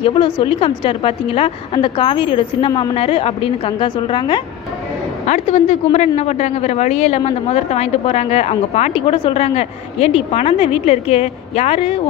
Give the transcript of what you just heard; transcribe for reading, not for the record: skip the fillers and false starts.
எவ்வளோ சொல்லி காமிச்சிட்டாரு பார்த்தீங்களா அந்த காவேரியோட சின்ன மாமனார் அப்படின்னு கங்கா சொல்கிறாங்க. அடுத்து வந்து குமரன் என்ன பண்ணுறாங்க, வேறு வழியே இல்லாமல் அந்த மோதிரத்தை வாங்கிட்டு போகிறாங்க. அவங்க பாட்டி கூட சொல்கிறாங்க, ஏண்டி பணம் தான் வீட்டில் இருக்கே, யார்?